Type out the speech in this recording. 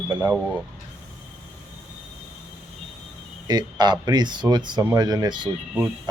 બનાવવો એ આપણી સોચ સમજ અને સૂઝબૂઝ.